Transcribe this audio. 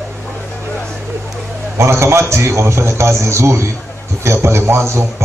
Wanakamati wamefanya kazi nzuri tokea pale mwanzo.